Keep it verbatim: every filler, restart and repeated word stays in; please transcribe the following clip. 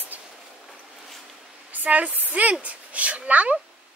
Was alles sind? Schlangen?